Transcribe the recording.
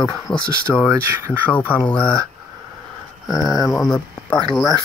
Lots of storage, control panel there. On the back left.